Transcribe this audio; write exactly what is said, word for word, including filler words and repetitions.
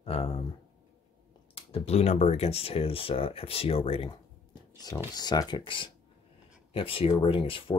Um, the blue number against his uh, F C O rating. So Sakic's F C O rating is four.